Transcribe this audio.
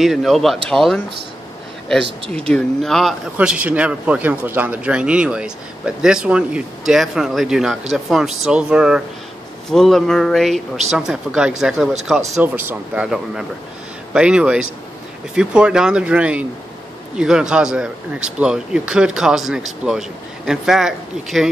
Need to know about Tollens is you do not, of course you should never pour chemicals down the drain anyways, but this one you definitely do not, because it forms silver fulminate or something. I forgot exactly what it's called, silver something, I don't remember. But anyways, if you pour it down the drain, you're going to cause an explosion. You could cause an explosion. In fact, you